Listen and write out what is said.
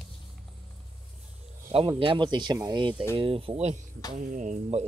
Có một nghe một tiếng xe máy tới Phú ơi, mở.